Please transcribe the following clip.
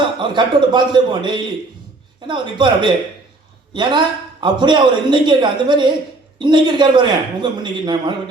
அவர் கட்டோட்டு பார்த்துட்டே போவோம் டெய்லி. ஏன்னா அவர் நிற்பார் அப்படியே. ஏன்னா அப்படியே அவர் இன்னைக்கு இருக்கார். அந்த மாதிரி இன்னைக்கு இருக்கார் பாருங்க. உங்கள் இன்னைக்கு நான்.